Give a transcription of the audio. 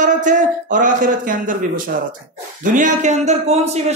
है और आखिरत के अंदर भी बशारत है। दुनिया के अंदर कौन सी?